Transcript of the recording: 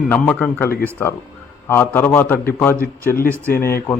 నమ్మకం కలిగిస్తారు. ఆ తర్వాత డిపాజిట్ చెల్లిస్తేనే.